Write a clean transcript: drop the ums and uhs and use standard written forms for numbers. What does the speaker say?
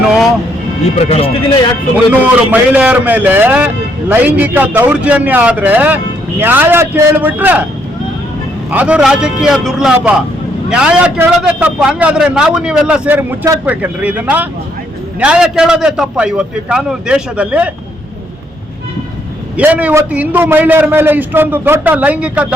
ಈ ಪ್ರಕರಣ 300 ಮಹಿಳೆಯರ ಮೇಲೆ ಲೈಂಗಿಕ ದೌರ್ಜನ್ಯ ಆದ್ರೆ ನ್ಯಾಯ ಕೇಳ್ಬಿಟ್ರೆ ಅದು ರಾಜಕೀಯ ದುರ್ಲಾಭ. ನ್ಯಾಯ ಕೇಳೋದೇ ತಪ್ಪು. ಹಂಗಾದ್ರೆ ನಾವು ನೀವೆಲ್ಲ ಸೇರಿ ಮುಚ್ಚಾಕ್ಬೇಕೇನ್ರಿ ಇದನ್ನ? ನ್ಯಾಯ ಕೇಳೋದೇ ತಪ್ಪ ಇವತ್ತು ಈ ಕಾನೂನು ದೇಶದಲ್ಲಿ? ಏನು ಇವತ್ತು ಹಿಂದೂ ಮಹಿಳೆಯರ ಮೇಲೆ ಇಷ್ಟೊಂದು ದೊಡ್ಡ ಲೈಂಗಿಕ